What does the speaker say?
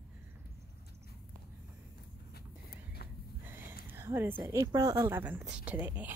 What is it? April 11th today.